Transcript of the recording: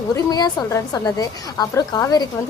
உரிமையாக சொல்கிறேன்னு சொன்னது. அப்புறம் காவேரிக்கு வந்து